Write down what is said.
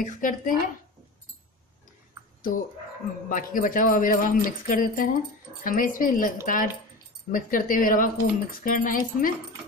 Mix करते हैं। तो बाकी का बचा हुआ रवा हम मिक्स कर देते हैं। हमें इसमें लगातार मिक्स करते हुए रवा को मिक्स करना है इसमें।